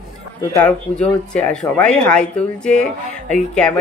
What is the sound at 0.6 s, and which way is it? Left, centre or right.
Speech, centre.